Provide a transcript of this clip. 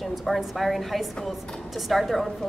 Or inspiring high schools to start their own.